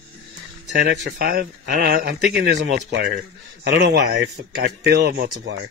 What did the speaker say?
10x for 5? I don't know. I'm thinking there's a multiplier here. I don't know why. I feel a multiplier.